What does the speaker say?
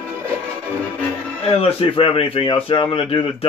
And let's see if we have anything else here. I'm going to do the